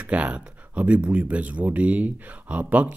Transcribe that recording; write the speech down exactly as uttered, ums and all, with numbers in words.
Aby byli bez vody a pak.